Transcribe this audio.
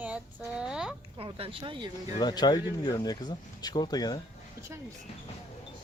Oradan çay gibi mi görünüyor? Buradan çay gibi mi görünüyor kızım? Çikolata gene. İçer misin?